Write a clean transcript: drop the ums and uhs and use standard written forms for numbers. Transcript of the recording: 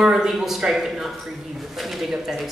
Lee will strike, but not for you. Let me dig up that.